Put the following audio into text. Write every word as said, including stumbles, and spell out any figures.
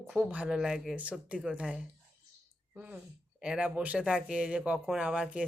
খুব ভালো লাগে সত্যি কথায়। হুম, এরা বসে থাকে যে কখন আবার কে।